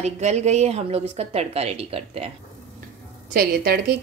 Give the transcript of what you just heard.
गल गई है, हम लोग इसका तड़का रेडी करते हैं। चलिए तड़के।